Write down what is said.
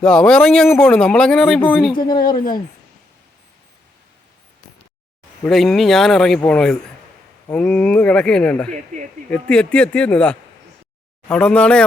അവ ഇറങ്ങി അങ്ങ് പോണു, നമ്മളങ്ങനെ ഇറങ്ങി പോയിനി. ഇവിടെ ഇനി ഞാൻ ഇറങ്ങി പോണോ? ഇത് ഒന്ന് കിടക്കുകയാണ് കണ്ട. എത്തി എത്തി എത്തി എന്നതാ. അവിടെ നിന്നാണ്.